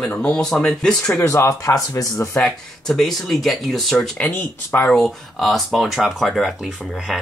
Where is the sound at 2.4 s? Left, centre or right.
Centre.